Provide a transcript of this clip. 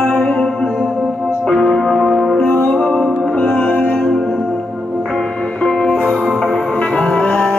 No violence, no violence.